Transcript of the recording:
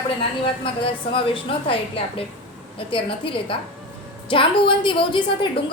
આપણે નાની વાતમાં કદાચ સમાવેશ ન થાય એટલે આપણે અત્યારે નથી લેતા. જાંબુવંતી વહુજી સાથે ડુંગર.